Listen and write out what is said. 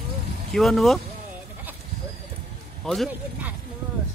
के भन्नुभयो हजुर?